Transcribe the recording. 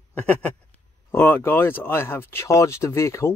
Alright guys, I have charged the vehicle.